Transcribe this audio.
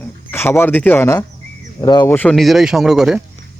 খাবার দিতে হয় না, এরা অবশ্য নিজেরাই সংগ্রহ করে।